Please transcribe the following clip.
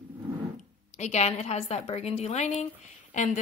Again, it has that burgundy lining, and